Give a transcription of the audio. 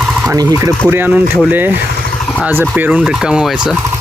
आणि इकडे कुरे आणून ठेवले, आज पेरून रिकामं व्हायचं.